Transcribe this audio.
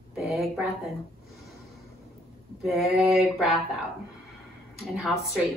Big breath in. Big breath out. Inhale, straighten.